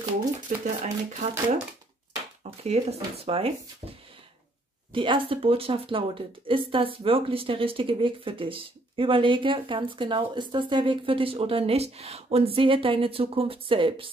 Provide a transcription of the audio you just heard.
Bitte eine Karte. Okay, das sind zwei. Die erste Botschaft lautet, ist das wirklich der richtige Weg für dich? Überlege ganz genau, ist das der Weg für dich oder nicht? Und sehe deine Zukunft selbst.